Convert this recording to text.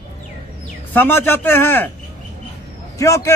क्षमा चाहते हैं, क्योंकि।